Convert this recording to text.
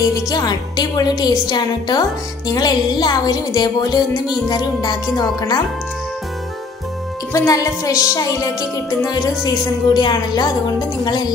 ഗ്രേവിക്ക് അടിപൊളി ടേസ്റ്റാണ് കേട്ടോ. നിങ്ങളെല്ലാവരും ഇതേപോലെ ഒന്ന് മീൻകറി ഉണ്ടാക്കി നോക്കണം. ഇപ്പം നല്ല ഫ്രഷ് അയിലൊക്കെ കിട്ടുന്ന ഒരു സീസൺ കൂടിയാണല്ലോ. അതുകൊണ്ട് നിങ്ങൾ